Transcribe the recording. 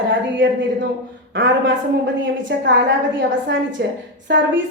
പരാതി ഉയർന്നിരുന്നു. 6 മാസം മുമ്പ് നിയമിച്ച കാലാവധി അവസാനിച്ച് സർവീസ്.